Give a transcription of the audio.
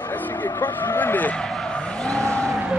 That shit get crushed, you in there.